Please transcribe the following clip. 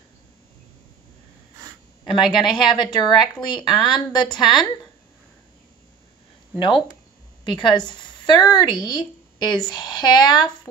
Am I going to have it directly on the 10? Nope, because 30 is half.